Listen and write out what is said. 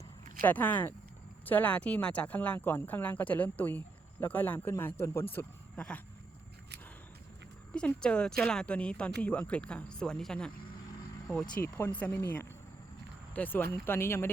แต่ถ้าเชื้อราที่มาจากข้างล่างก่อนข้างล่างก็จะเริ่มตุย แล้วก็ลามขึ้นมาจนบนสุดนะคะ ที่ฉันเจอเชื้อราตัวนี้ตอนที่อยู่อังกฤษค่ะ สวนดิฉันอะ โหฉีดพ่นซะไม่มีอะ แต่สวนตอนนี้ยังไม่ได้